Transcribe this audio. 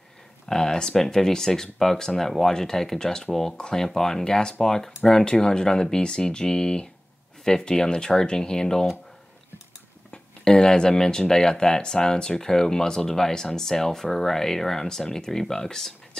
I spent 56 bucks on that Wajatech adjustable clamp-on gas block, around 200 on the BCG, 50 on the charging handle. And then, as I mentioned, I got that Silencer Co. muzzle device on sale for right around 73 bucks. So